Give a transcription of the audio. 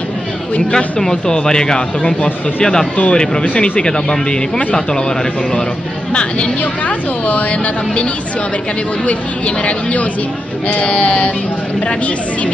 Quindi, un cast molto variegato, composto sia da attori professionisti che da bambini. Com'è stato lavorare con loro? Ma nel mio caso è andata benissimo perché avevo due figli meravigliosi, bravissimi.